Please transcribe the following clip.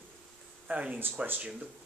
Eileen's question, the